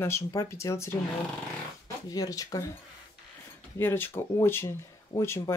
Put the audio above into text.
Нашему папе делать ремонт. Верочка очень, очень